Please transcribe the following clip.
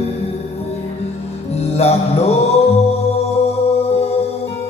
Lạc lối.